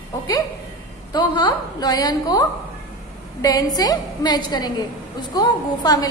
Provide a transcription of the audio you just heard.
Okay, तो हम lion को डेन से मैच करेंगे, उसको गुफा में।